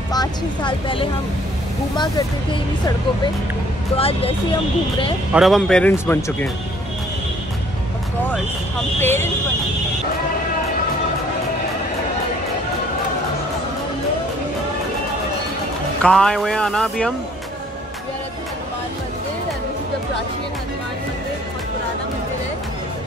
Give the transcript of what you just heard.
5-6 साल पहले हम घूमा करते थे इन्हीं सड़कों पे, तो आज वैसे ही हम घूम रहे हैं। और अब हम पेरेंट्स बन चुके हैं। Of course, हम पेरेंट्स बन चुके हैं। कहाँ आए हुए हैं आना अभी हम? We are at the Hanuman Mandir and this is the प्राचीन हनुमान मंदिर, बहुत पुराना मंदिर है।